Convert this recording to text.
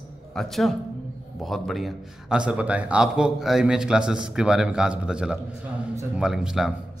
अच्छा, बहुत बढ़िया। हाँ सर बताएं, आपको इमेज क्लासेस के बारे में कहाँ से पता चला? वालेकुम सलाम।